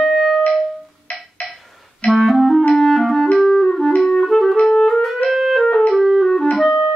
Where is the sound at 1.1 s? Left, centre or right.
Left.